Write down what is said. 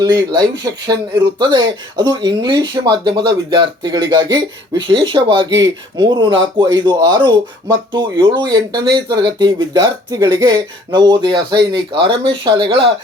Live section ಇರುತ್ತದೆ. ಅದು English ಮಾಧ್ಯಮದ ವಿದ್ಯಾರ್ಥಿಗಳಿಗಾಗಿ ವಿಶೇಷವಾಗಿ 3, 4, 5, 6 ಮತ್ತು 7, 8ನೇ ತರಗತಿ ವಿದ್ಯಾರ್ಥಿಗಳಿಗೆ ನವೋದಯ, ಸೈನಿಕ್, RMS ಶಾಲೆಗಳ.